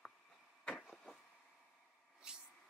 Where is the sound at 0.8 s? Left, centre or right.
Centre.